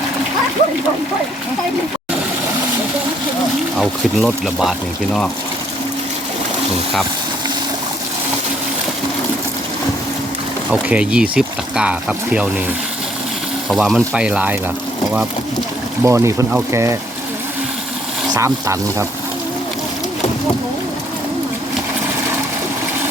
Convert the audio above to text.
เอาขึ้นรถระบาดนี่พี่น้อง นี่ครับ เอาแค่20ตะกร้าครับเที่ยวนี้ เพราะว่ามันไปหลายแล้วเพราะว่า บ่อนี่เพิ่นเอาแค่3 ตันครับ